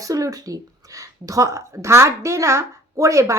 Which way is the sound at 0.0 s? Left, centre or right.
Right.